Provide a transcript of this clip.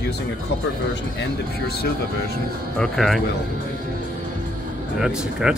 Using a copper version and a pure silver version as well. That's